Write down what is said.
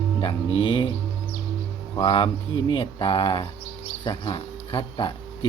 ดังนี้ ความที่เมตตาสหคตจิ